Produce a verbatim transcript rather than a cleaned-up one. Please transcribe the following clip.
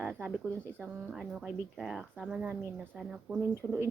Sabi ko dun sa isang ano kaibigan kasama namin na sana kunin, sunduin.